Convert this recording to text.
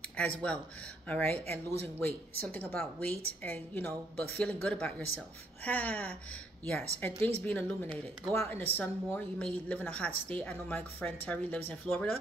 As well, all right, and losing weight. Something about weight and, you know, but feeling good about yourself. Ha, yes, and things being illuminated. Go out in the sun more. You may live in a hot state. I know my friend Terry lives in Florida.